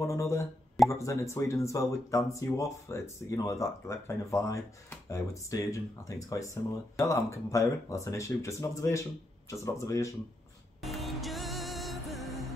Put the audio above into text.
One another. He represented Sweden as well with Dance You Off. It's, you know, that kind of vibe with the staging. I think it's quite similar. Now that I'm comparing, that's an issue. Just an observation. Just an observation.